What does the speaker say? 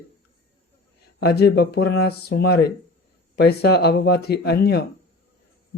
આજે બપોરના સુમારે પૈસા આવવાથી અન્ય.